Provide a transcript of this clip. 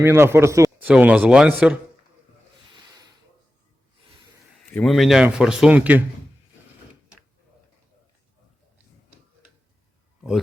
Заміна форсунок. Це у нас лансер. І ми міняємо форсунки.